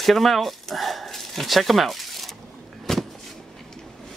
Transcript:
Get them out and check them out.